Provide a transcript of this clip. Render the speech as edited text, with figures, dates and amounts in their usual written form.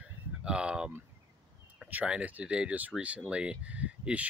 China Today just recently issued.